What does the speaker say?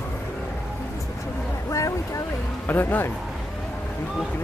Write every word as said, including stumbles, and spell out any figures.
Where are we going? I don't know. I'm just walking.